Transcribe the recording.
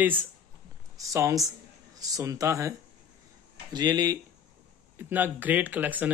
इस सॉन्ग्स सुनता है। रियली इतना ग्रेट कलेक्शन।